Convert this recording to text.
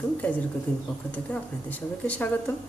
Casual cooking পক্ষ থেকে আপনাদের সবাইকে স্বাগত।